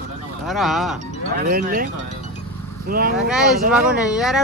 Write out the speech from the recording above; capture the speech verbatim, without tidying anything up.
अरे हाँ, अरे इसमें को नहीं यार।